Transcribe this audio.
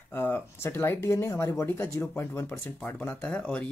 Satellite DNA हमारे body का 0.1% part बनाता है और।